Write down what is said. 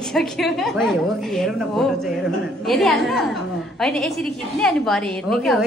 सक्यो। खोइ हो कि हेरौँ न, फोटो चाहिँ हेरौँ न। हेरिहाल्नु होइन, यसरी खिच्ने अनि भरे हेर्ने क्या।